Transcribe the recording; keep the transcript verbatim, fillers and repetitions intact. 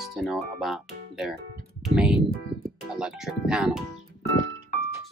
To know about their main electric panel.